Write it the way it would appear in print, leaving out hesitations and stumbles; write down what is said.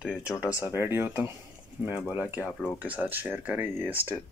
तो ये छोटा सा वीडियो था, मैं बोला कि आप लोगों के साथ शेयर करें। ये।